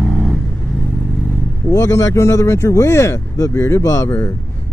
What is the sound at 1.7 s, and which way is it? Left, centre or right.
Speech, left.